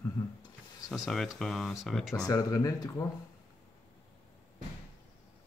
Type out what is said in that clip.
Ça va être chaud, là. Passer à la Dremel, tu crois?